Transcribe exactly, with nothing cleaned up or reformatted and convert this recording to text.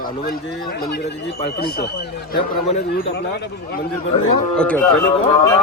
हनुमानजी मंदिराची जी पालखी निघतो, त्याप्रमाणे रूट आपला मंदिर पर्यंत. Okay okay. जेणेकरून आपला.